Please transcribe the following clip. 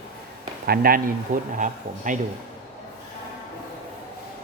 พันด้าน Input นะครับ ผมให้ดู